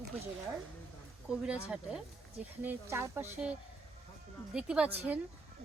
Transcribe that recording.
উপজেলার কবিরাজহাটে, যেখানে চারপাশে দেখতে পাচ্ছেন।